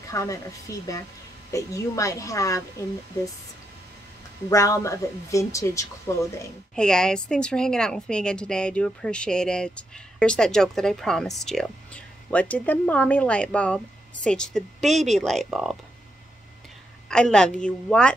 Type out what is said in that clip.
Comment or feedback that you might have in this realm of vintage clothing. Hey guys, thanks for hanging out with me again today. I do appreciate it. Here's that joke that I promised you. What did the mommy light bulb say to the baby light bulb? I love you what?